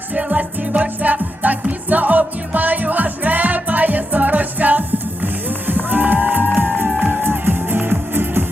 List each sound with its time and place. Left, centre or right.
0.1 s music: right